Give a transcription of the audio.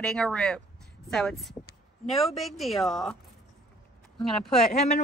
A root. So it's no big deal. I'm gonna put him in.